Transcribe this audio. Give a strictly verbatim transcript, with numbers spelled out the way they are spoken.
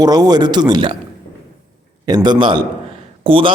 കുറവ് വരുത്തുന്നില്ല. എന്തെന്നാൽ കൂദാ.